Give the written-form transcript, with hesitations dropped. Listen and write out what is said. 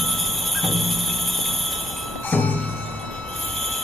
(no speech)